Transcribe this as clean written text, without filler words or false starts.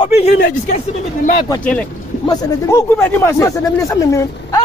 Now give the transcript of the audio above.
Obi yiri mi agyi sika si me de ma akɔkyele. Masa na. Wogu m'anim ase. Masa na mene sɛ me.